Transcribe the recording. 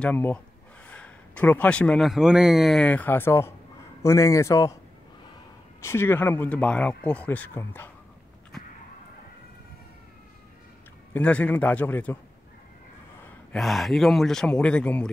뭐 졸업하시면은 은행에 가서 은행에서 취직을 하는 분도 많았고 그랬을 겁니다. 옛날 생각 나죠, 그래도. 야, 이 건물도 참 오래된 건물이에요.